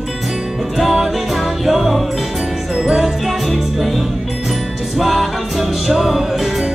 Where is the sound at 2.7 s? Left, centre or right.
Centre.